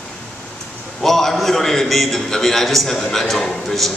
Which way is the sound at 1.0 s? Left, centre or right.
Centre.